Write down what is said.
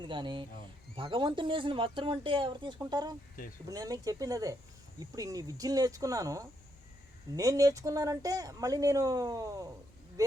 కానీ భగవంతుని నేసిన వస్త్రం అంటే ఎవరు తీసుకుంటారు? ఇప్పుడు నేను మీకు చెప్పింది అదే. ఇప్పుడు ఇన్ని విద్యలు నేర్చుకున్నాను, నేను నేర్చుకున్నానంటే మళ్ళీ నేను.